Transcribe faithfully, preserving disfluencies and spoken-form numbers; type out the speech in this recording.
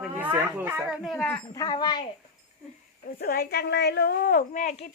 มีเสียงโทรศัพท์ ถ่ายแบบนี้ละถ่ายไว้ สวยจังเลยลูก แม่คิด